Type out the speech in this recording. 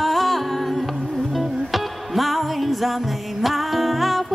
My wings I made my.